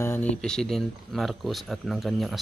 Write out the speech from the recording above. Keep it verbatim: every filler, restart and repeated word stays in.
Ni President Marcos at ng kanyang.